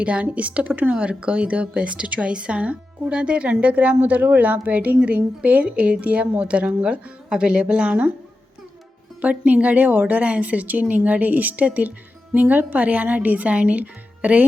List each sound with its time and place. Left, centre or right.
0.0 s a woman's voice: right
0.9 s a woman's voice: right
9.2 s a woman's voice: right